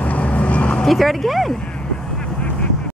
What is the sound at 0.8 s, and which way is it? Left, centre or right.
Speech, centre.